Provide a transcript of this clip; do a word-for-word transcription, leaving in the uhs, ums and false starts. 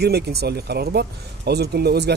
Yigirma ikkinchi sonli qarori bor. Hozirgi kunda o'zgartirish.